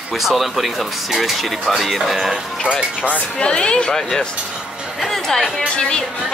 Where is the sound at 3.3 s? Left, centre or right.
Centre.